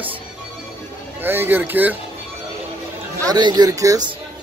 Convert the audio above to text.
I ain't get a kiss. I didn't get a kiss.